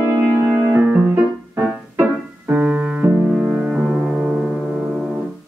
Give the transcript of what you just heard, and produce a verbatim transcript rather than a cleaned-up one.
(no speech)